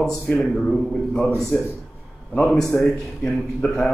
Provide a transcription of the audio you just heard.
Filling the room with mud and silt. Another mistake in the plan.